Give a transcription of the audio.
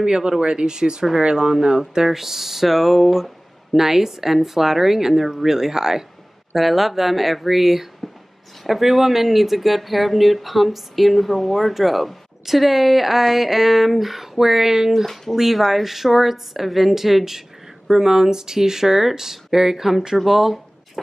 Be able to wear these shoes for very long though. They're so nice and flattering and they're really high. But I love them. Every woman needs a good pair of nude pumps in her wardrobe. Today I am wearing Levi's shorts, a vintage Ramones t-shirt, very comfortable.